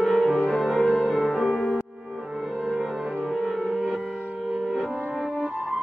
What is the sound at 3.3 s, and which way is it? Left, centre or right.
Music, centre.